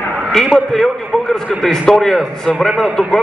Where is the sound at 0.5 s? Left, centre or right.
Centre.